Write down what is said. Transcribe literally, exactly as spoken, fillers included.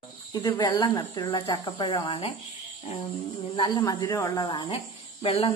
ഇത് വെള്ള നിറത്തിലുള്ള ചക്കപ്പഴമാണ്. നല്ല മധുരമുള്ളതാണ്. വെള്ള.